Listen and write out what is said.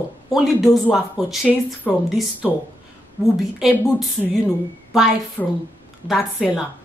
Only those who have purchased from this store will be able to, you know, buy from that seller.